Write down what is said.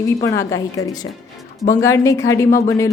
એવી પણ આગાહી કરી છે. બંગાળની ખાડીમાં બનેલો.